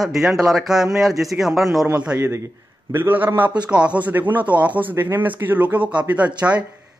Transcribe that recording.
Design डला रखा है हमने यार, जैसे कि हमारा नॉर्मल था। ये देखिए बिल्कुल, अगर मैं आपको इसको आंखों से देखूँ ना तो आंखों से देखने में इसकी जो लुक है वो काफ़ी ज़्यादा अच्छा है।